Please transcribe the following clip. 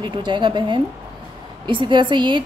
हो जाएगा बहन। इसी तरह से ये।